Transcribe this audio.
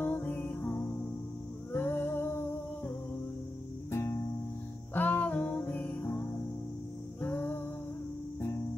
Me home, Lord. Follow me home, Lord.